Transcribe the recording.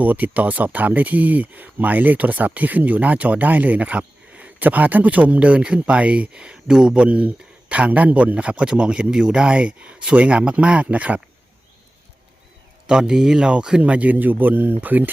รติดต่อสอบถามได้ที่หมายเลขโทรศัพท์ที่ขึ้นอยู่หน้าจอได้เลยนะครับ จะพาท่านผู้ชมเดินขึ้นไปดูบนทางด้านบนนะครับ ก็จะมองเห็นวิวได้สวยงามมากๆนะครับ ตอนนี้เราขึ้นมายืนอยู่บนพื้น